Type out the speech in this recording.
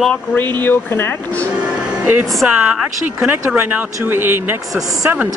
ClockRadio Connect. It's actually connected right now to a Nexus 7.